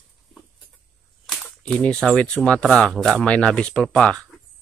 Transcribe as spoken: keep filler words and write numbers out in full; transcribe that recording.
Ini sawit Sumatera, nggak main habis pelepah.